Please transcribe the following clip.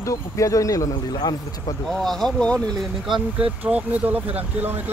Duk kopi ajoine lo nangli la-an kachepaduk? Oh, ahok lo, neli ningkan 16 ni dolo pherangke along.